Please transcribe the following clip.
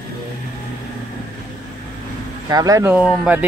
ครับแล้วหนุ่มสวัสดี